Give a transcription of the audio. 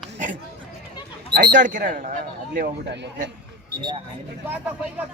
ಆಯ್ತು ನೋಡಿ ಕಿರಣ್ ಅಣ್ಣ, ಅಲ್ಲಿ ಹೋಗ್ಬಿಟ್ಟ ಅಲ್ಲಿ.